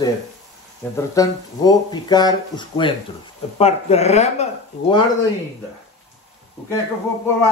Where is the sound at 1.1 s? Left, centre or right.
Centre.